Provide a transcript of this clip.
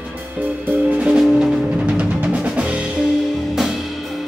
(no speech)